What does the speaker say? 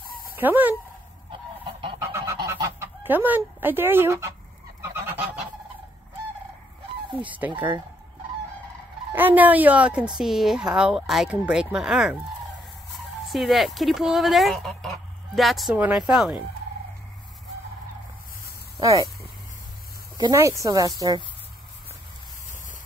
Come on. Come on. I dare you. You stinker. And now you all can see how I can break my arm. See that kiddie pool over there? That's the one I fell in. All right. Good night, Sylvester.